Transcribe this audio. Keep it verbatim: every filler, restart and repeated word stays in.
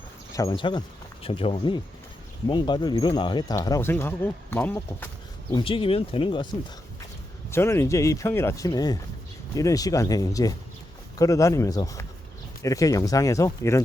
차근차근 천천히 뭔가를 이뤄 나가겠다라고 생각하고 마음 먹고 움직이면 되는 것 같습니다. 저는 이제 이 평일 아침에 이런 시간에 이제 걸어 다니면서 이렇게 영상에서 이런.